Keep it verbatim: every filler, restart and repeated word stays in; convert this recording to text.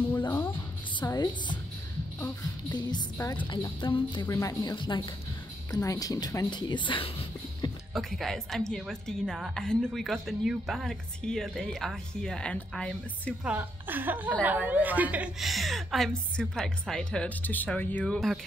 Smaller size of these bags. I love them. They remind me of like the nineteen twenties. Okay guys, I'm here with Dina and we got the new bags here. They are here and I'm super Hello everyone. I'm super excited to show you. Okay.